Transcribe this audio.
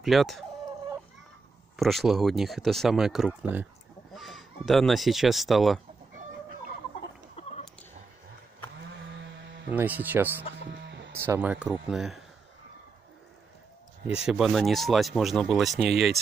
Цыплят прошлогодних, это самая крупная. Да, она сейчас стала. Она и сейчас самая крупная. Если бы она неслась, можно было с нее яйца.